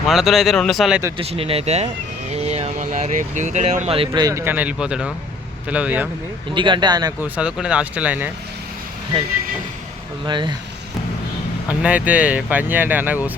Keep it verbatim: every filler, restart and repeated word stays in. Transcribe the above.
మనతో అయితే రెండు సార్లు అయితే వచ్చేసి నేనైతే. మళ్ళీ రేపు దిగుతాడేమో, మళ్ళీ ఇప్పుడే ఇంటికన్నా వెళ్ళిపోతాడు తెలియదు ఇక. ఇంటికంటే ఆయనకు చదువుకునేది హాస్టల్ ఆయనే. మరి అన్న అయితే పని చేయండి అన్న.